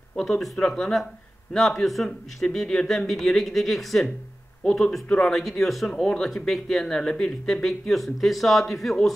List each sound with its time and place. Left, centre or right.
0.1 s speech: centre
5.3 s speech: centre